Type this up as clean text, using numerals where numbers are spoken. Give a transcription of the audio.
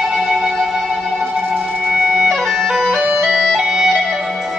(no speech)